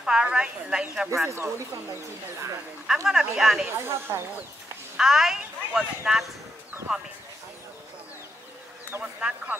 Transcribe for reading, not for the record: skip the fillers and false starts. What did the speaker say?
Rastafari Elijah Bradford. This is only from 1999. I'm gonna be honest. I was not coming. I was not coming.